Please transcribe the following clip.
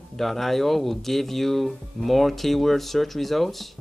Io will give you more keyword search results.